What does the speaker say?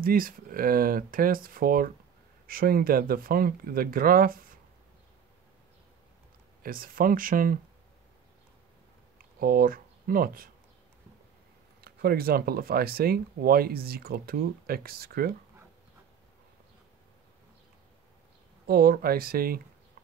This test for showing that the graph is function or not. For example, if I say y is equal to x square, or I say